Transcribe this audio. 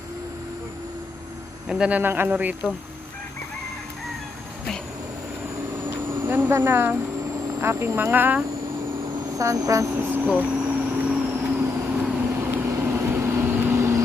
Ganda na ng ano rito. Ay, ganda na aking mga San Francisco.